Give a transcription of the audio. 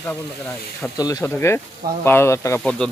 4700 থেকে 5000 টাকা পর্যন্ত।